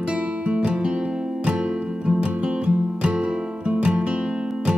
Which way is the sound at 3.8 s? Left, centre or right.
Right.